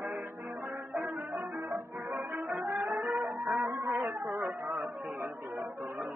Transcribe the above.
अंधे को आंखें दी तुमने।